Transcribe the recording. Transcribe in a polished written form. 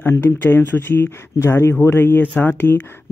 अंतिम चयन सूची जारी हो रही है। साथ ही।